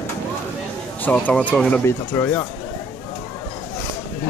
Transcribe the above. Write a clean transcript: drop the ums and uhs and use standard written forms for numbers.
Sa att han var tvungen att byta tröja.